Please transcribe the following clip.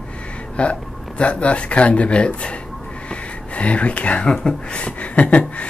That's kind of it. There we go.